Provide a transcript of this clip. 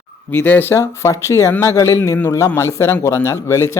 വിദേശ ഭക്ഷ്യ എണ്ണകളിൽ നിന്നുള്ള മത്സരം കുറഞ്ഞാൽ വെളിച്ചെണ്ണ.